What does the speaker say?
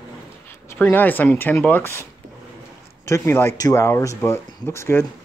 It's pretty nice. I mean, 10 bucks. Took me like 2 hours, but looks good.